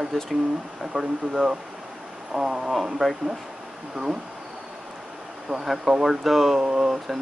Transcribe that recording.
Adjusting according to the brightness of the room. So I have covered the